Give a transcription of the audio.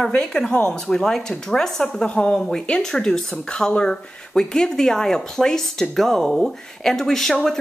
Our vacant homes, we like to dress up the home, we introduce some color, we give the eye a place to go, and we show what the